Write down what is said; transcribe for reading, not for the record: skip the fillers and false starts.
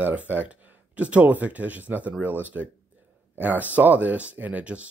That effect. Just totally fictitious, nothing realistic. And I saw this, and it just